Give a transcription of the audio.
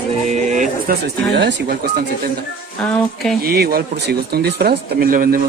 De estas festividades igual cuestan 70. Ah, ok. Y igual por si gusta un disfraz, también le vendemos.